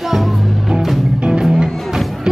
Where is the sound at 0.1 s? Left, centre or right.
Centre.